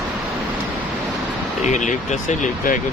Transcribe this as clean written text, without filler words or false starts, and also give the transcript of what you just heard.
এই লিফট আছে, লিফটটা।